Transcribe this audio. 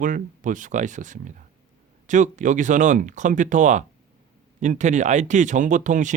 볼 수가 있었습니다. 즉 여기서는 컴퓨터와 IT 정보통신.